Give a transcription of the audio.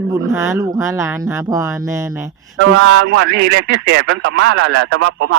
บุญหาลูกหาหลานหาพ่อหาแม่แหม แต่ว่างวดนี้เลขพิเศษมันก็มาแล้วแหละแต่ว่าผม